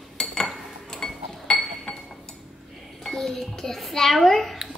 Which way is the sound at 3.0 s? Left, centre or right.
Centre.